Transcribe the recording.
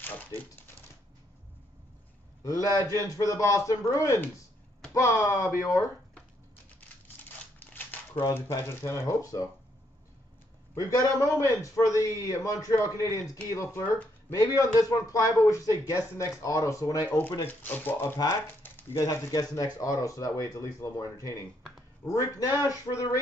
Update. Legends for the Boston Bruins, Bobby Orr. Crosby patch out of 10, I hope so. We've got a moment for the Montreal Canadiens, Guy Lafleur. Maybe on this one, Pliable, we should say guess the next auto. So when I open a pack, you guys have to guess the next auto, so that way it's at least a little more entertaining. Rick Nash for the